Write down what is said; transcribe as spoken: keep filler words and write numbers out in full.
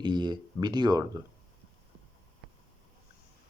İyi biliyordu.